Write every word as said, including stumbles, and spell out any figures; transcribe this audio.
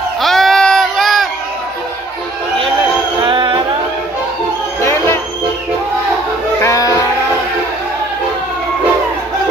Agua. Dele, cara. Dele. Cara.